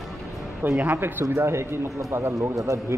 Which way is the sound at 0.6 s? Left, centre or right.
Right.